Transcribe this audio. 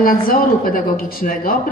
Nadzoru Pedagogicznego.